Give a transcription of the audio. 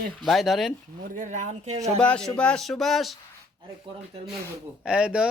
ভাই ধরেন। মুরগির রাউন্ড খেয়ে। সুভাষ সুভাষ সুভাষ। আরে গরম তেল মল করবো। এই।